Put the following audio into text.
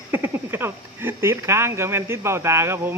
ครับ ติดคางก็แม่นติดเบ้าตาครับผม